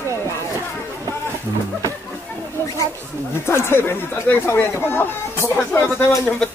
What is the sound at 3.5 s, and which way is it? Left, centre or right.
Speech, left.